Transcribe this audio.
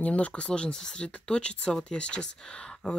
Немножко сложно сосредоточиться. Вот я сейчас